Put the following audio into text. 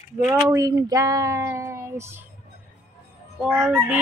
Growing, guys. Fall.